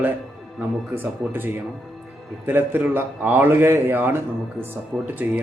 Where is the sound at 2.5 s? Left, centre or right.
Right.